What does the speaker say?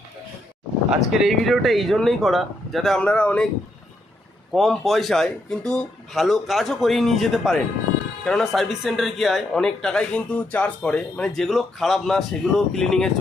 আজকের এই ভিডিওটা এই জন্যই করা যাতে আপনারা অনেক কম পয়সায় কিন্তু ভালো কাজও করিয়ে নিয়ে যেতে পারেন। কেননা সার্ভিস সেন্টারে কী হয়, অনেক টাকাই কিন্তু চার্জ করে, মানে যেগুলো খারাপ না সেগুলো ক্লিনিংয়ের।